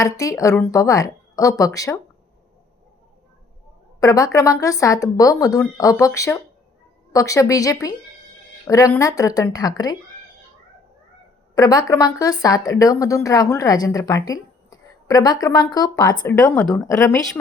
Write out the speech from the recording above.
आरती अरुण पवार अपक्ष. प्रभाग क्रमांक 7 ब मधून अपक्ष, पक्ष BJP, Ranganath Ratan Thackeray. प्रभाग क्रमांक 7 ड मधून राहुल राजेंद्र पाटील. प्रभाग क्रमांक 5 ड मधून रमेश.